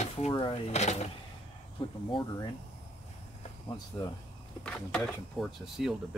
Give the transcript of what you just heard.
Before I put the mortar in, once the injection ports are sealed a bit.